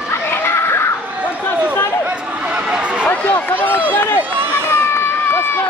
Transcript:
Comme ça, c'est ça, allez. Encore, ça va rentrer, allez. Lâche pas.